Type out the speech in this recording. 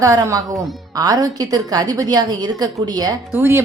ஆதாரமாகவும் ஆரோக்கியத்திற்கு அதிபதியாக இருக்கக்கூடிய சூரிய.